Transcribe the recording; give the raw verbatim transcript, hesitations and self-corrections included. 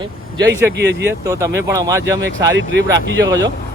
જઈ શકીએ છીએ. તો તમે પણ અમારા જેમ એક સારી ટ્રીપ રાખી શકો છો.